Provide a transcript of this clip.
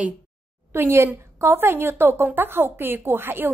Tuy nhiên, có vẻ như tổ công tác hậu kỳ của Hãy Yêu.